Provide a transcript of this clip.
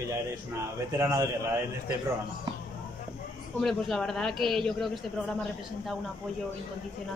Ya eres una veterana de guerra en este programa. Hombre, pues la verdad que yo creo que este programa representa un apoyo incondicional.